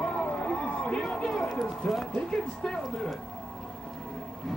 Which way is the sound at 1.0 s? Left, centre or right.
Centre.